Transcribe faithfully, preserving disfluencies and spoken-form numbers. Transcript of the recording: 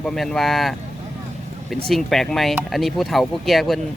บ่แม่นว่า เป็นสิ่งแปลกใหม่ อันนี้ผู้เฒ่าผู้แก่เพิ่น